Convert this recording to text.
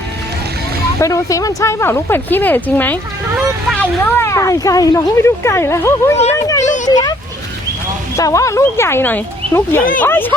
ไปดูซิมันใช่เปล่าลูกเป็ดขี้เหร่จริงไหม มีไก่ด้วย ไก่ไก่น้องไปดูไก่แล้วเฮ้ยนั่นไงลูกเจี๊ยบแต่ว่าลูกใหญ่หน่อย ลูกใหญ่โอ้ย